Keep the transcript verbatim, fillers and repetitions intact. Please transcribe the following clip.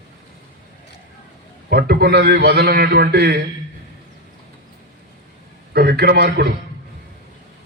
పట్టుకున్నది వదలనటువంటి ఒక విక్రమార్కుడు.